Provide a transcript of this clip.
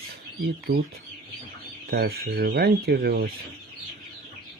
І тут теж живенькі вже ось.